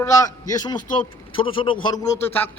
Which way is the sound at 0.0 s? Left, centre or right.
Centre.